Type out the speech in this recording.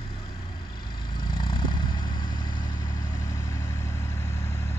(no speech)